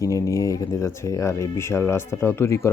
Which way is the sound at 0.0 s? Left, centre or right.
Left.